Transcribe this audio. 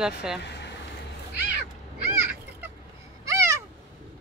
Va faire.